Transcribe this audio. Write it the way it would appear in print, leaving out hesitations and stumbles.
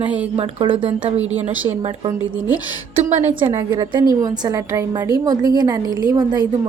ಹೇಗೆ ಮಾಡ್ಕೊಳ್ಳೋದು ಅಂತ ವೀಡಿಯೋನ ಶೇರ್ ಮಾಡ್ಕೊಂಡಿದ್ದೀನಿ. ತುಂಬಾ ಚೆನ್ನಾಗಿರುತ್ತೆ, ನೀವು ಒಂದ್ಸಲ ಟ್ರೈ ಮಾಡಿ. ಮೊದಲಿಗೆ ನಾನಿಲ್ಲಿ ಒಂದು 5.